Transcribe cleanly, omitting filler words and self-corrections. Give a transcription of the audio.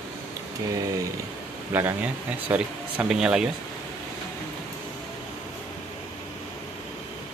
Oke, belakangnya, sorry, sampingnya lagi, Mas.